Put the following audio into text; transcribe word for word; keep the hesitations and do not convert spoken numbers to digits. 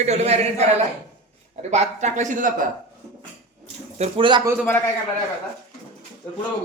ठेवलं मॅरिनेट करायला. अरे, भात टाकला शिजत आता. तर पुढे दाखवतो तुम्हाला काय करणार आहे आता. तर पुढे बघू.